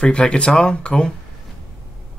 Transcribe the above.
Free play guitar, cool.